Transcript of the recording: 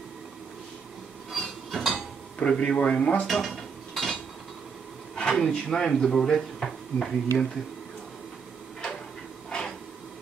Прогреваем масло и начинаем добавлять ингредиенты.